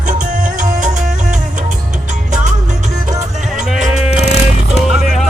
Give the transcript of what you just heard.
بولے سو نہال۔